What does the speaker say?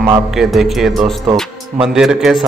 आपके देखिए दोस्तों। मंदिर के।